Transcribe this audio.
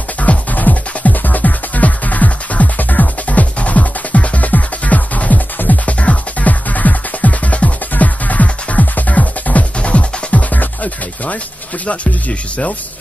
Okay, guys, would you like to introduce yourselves?